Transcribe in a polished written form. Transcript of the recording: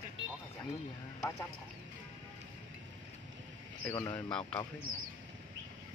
Có cả rẻ hơn 300 có. Đây con này màu cáo phết này.